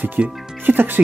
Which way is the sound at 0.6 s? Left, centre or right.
Right.